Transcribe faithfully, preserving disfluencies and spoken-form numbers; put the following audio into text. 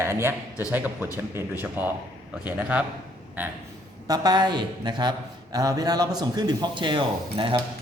อันเนี้ยจะใช้กับขวดแชมเปญโดยเฉพาะ โอเคนะครับอ่ะต่อไปนะครับเอ่อเวลาเราผสมเครื่องดื่มค็อกเทลนะครับ